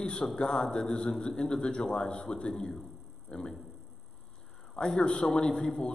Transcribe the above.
Peace of God that is individualized within you and me. I hear so many people